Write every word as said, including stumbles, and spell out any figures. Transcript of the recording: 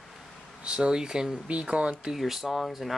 So you can be going through your songs and